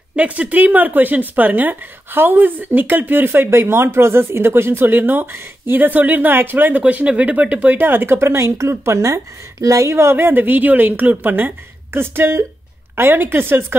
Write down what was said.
Next 3 mark questions பாருங்க. How is nickel purified by Mond process? இந்த question சொல்லியிருந்தோம், இதை சொல்லியிருந்தோம். ஆக்சுவலாக இந்த கொஷினை விடுபட்டு போயிட்டு அதுக்கப்புறம் நான் இன்க்ளூட் பண்ணேன், லைவாகவே அந்த வீடியோவில் இன்க்ளூட் பண்ணேன். Crystal ionic crystals.